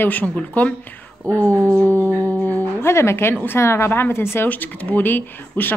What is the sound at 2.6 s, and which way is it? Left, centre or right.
A woman's voice, left.